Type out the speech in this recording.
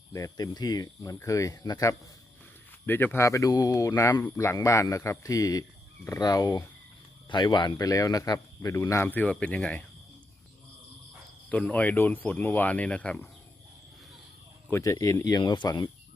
แดดเต็มที่เหมือนเคยนะครับ เดี๋ยวจะพาไปดูน้ำหลังบ้านนะครับ ที่เรา ไถหวานไปแล้วนะครับ ไปดูน้ำที่ว่าเป็นยังไง ต้นอ้อยโดนฝนเมื่อวานนี้นะครับ ก็จะเอ็นเอียงมาฝั่ง